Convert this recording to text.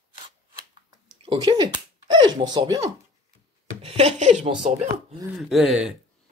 Ok. Eh, je m'en sors bien. Eh, je m'en sors bien. Eh.